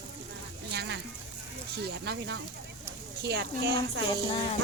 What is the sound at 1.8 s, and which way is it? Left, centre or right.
A woman's voice, right.